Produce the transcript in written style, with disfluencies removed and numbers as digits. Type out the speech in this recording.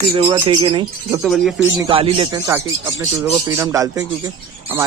की ज़रूरत है कि नहीं। दोस्तों बल्कि फीड निकाल ही लेते हैं ताकि अपने चूज़ों को फीड हम डालते हैं, क्योंकि हमारे।